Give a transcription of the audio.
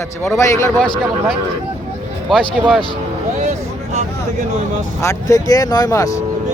আচ্ছা বড় ভাই, এগুলার বয়স কেমন ভাই? বয়স কি বয়স? 8 থেকে 9 মাস। 8 থেকে 9 মাস।